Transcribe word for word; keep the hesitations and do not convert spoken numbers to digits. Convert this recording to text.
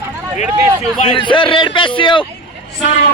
Sir, red passive. सर्व.